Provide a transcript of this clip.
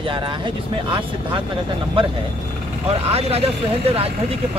जा रहा है, जिसमें आज सिद्धार्थनगर का नंबर है। और आज राजा सुहेलदेव राजभर जी के।